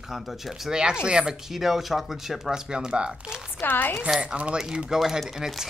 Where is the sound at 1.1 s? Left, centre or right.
Centre.